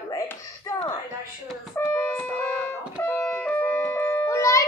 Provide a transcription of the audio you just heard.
Let's start. Eyelashes, mascara.